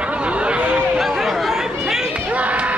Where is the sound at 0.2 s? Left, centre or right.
Right.